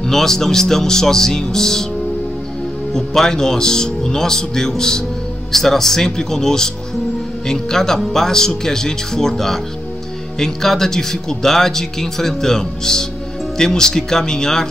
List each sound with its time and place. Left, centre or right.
0.0 s speech: centre
2.9 s speech: centre